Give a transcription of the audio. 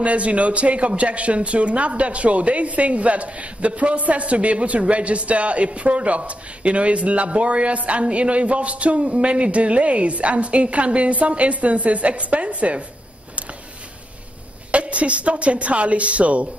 Owners, you know, take objection to NAFDAC's role. They think that the process to be able to register a product, you know, is laborious and, you know, involves too many delays, and it can be in some instances expensive. It is not entirely so.